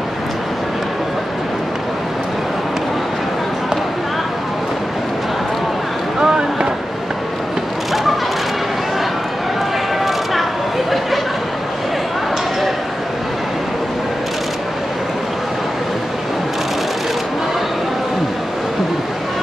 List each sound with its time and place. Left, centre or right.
6.1 s boat: right